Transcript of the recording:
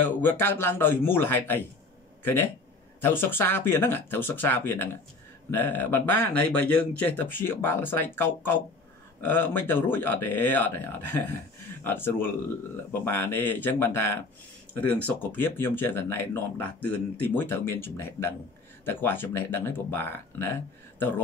វាកើតឡើងដោយមូលហេតុអីឃើញទេ? ត្រូវសិក្សាពីហ្នឹង ត្រូវសិក្សាពីហ្នឹងណា បានហើយ។ បើយើងចេះតែព្យាបាលស្រែកកោកកោកមិនទៅរួច អត់ទេ អត់ទេ អត់ស្រួលប្រហែលទេ។ អញ្ចឹងបានថារឿងសុខភាពខ្ញុំចេះតែណែនាំដាស់តឿន ទី1ត្រូវមានចំណេះដឹង តែខ្វះចំណេះដឹងហើយពិបាកណាទៅ។